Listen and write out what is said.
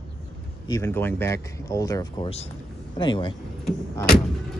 Even going back older, of course. But anyway,